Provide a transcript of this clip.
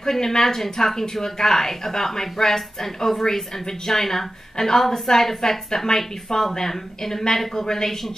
Couldn't imagine talking to a guy about my breasts and ovaries and vagina and all the side effects that might befall them in a medical relationship.